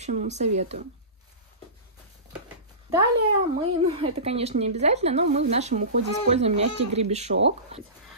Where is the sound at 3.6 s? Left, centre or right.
Centre.